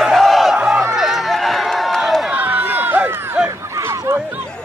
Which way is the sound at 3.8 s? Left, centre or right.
Right.